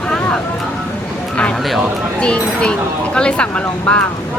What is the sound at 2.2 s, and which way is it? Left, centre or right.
Speech, centre.